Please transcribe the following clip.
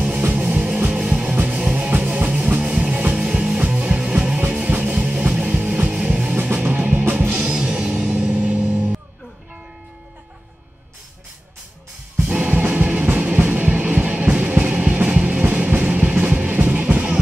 (no speech)